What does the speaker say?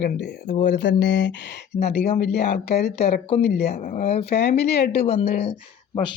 ഉണ്ട്. അതുപോലെ തന്നെ ഇന്നധികം വലിയ ആൾക്കാർ തിരക്കൊന്നുമില്ല. ഫാമിലിയായിട്ട് വന്ന് ഭക്ഷണം.